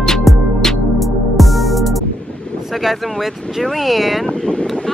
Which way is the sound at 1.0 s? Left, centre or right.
Centre.